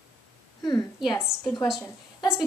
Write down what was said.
Yes, good question. That's